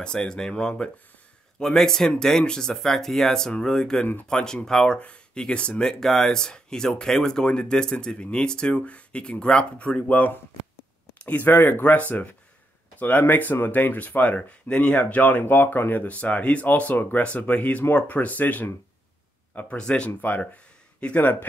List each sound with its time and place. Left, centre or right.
0.0 s speech: centre
4.4 s speech: left
4.6 s speech: centre
4.9 s speech: left
15.4 s speech: left
19.8 s speech: centre
20.1 s speech: left